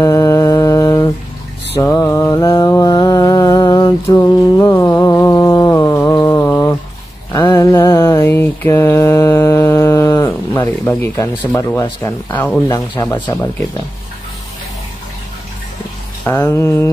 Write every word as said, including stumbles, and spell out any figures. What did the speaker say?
Salawatullah alaika. Mari bagikan, sebarluaskan, undang sahabat-sahabat kita.